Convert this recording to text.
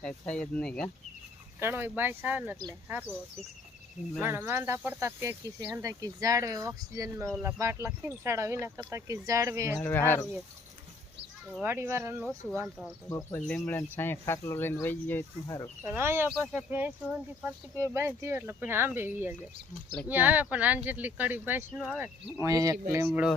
કઈ થાય જ નહીં કા. કણોય બાઈસ આવે ને એટલે સારું હતી. માણા માંદા પડતા તે કીસે હંધા કી જાડવે ઓક્સિજન નો ઓલા બાટલા કેમ સાડા વિના કરતા કે જાડવે. ઝાડવે સારું એમ. વાડી વાળાનો ઓછું વાંધો આવતો. બપોર લીમડા ને છાંયે ખાટલો લઈને વહી ગયો હોય તો સારું. પણ અહીંયા પાસે ભેંસ હંધી ફરતી કોઈ બાંધી હોય એટલે પછી આંબે વિયા જાય. આપણે અહીંયા આવે પણ આન જેટલી કડી બાઈસ નો આવે. અહીંયા એક લીમડો.